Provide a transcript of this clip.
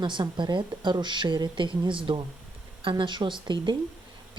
Насамперед розширити гніздо. А на шостий день.